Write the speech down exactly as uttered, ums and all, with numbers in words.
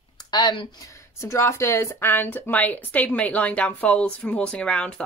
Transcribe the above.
Um, some drafters and my stablemate lying down foals from Horsing Around that